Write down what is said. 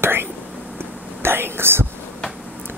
Drink things.